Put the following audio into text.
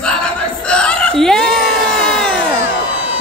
Yeah!